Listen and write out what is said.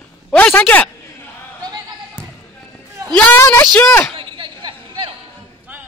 おい、サンキュー。いやー、ナッシュ。